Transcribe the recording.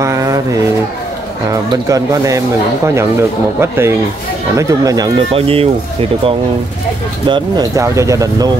Thì bên kênh của anh em mình cũng có nhận được một ít tiền, nói chung là nhận được bao nhiêu thì tụi con đến trao cho gia đình luôn.